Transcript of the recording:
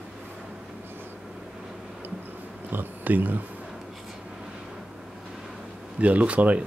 Nothing. Huh? Yeah, looks alright.